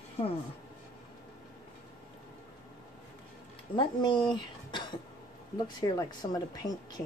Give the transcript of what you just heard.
Let me, looks here like some of the paint came.